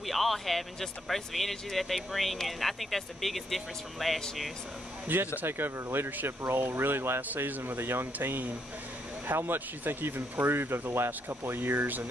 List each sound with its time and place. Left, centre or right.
0.0 s speech: centre
5.0 s speech: right
5.4 s speech: right
7.3 s speech: right
11.4 s speech: right